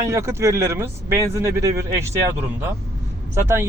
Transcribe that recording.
Yakıt verilerimiz benzinle birebir eşdeğer durumda. Zaten.